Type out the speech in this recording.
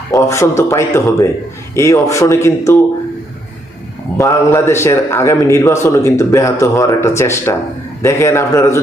Option তো পাইতে হবে। এই অপশনে কিন্তু বাংলাদেশের আগামী নির্বাচনও কিন্তু ব্যাহত হওয়ার একটা চেষ্টা। দেখেন আপনারা যদি।